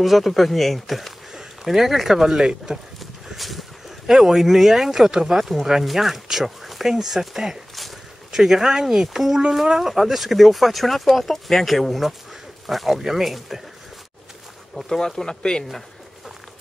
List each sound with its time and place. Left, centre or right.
0.0 s speech: centre
3.3 s a sound: centre
4.1 s speech: centre
14.8 s speech: centre